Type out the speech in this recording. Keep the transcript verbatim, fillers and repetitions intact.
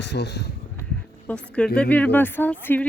Masal. Bozkır'da bir masal, sivri.